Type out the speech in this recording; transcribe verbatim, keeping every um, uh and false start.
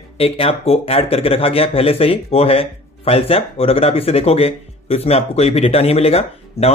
एक ऐप को ऐड करके रखा गया है पहले से ही, वो है फाइल्स ऐप। और अगर आप इसे देखोगे तो इसमें आपको कोई भी डेटा नहीं मिलेगा।